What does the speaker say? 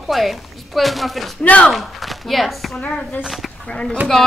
Play. Just play with my fidget spinner. No! Yes. Whenever this round is Oh god.